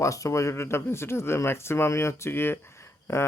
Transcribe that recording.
565টা pencil ম্যাক্সিমামই হচ্ছে গিয়ে।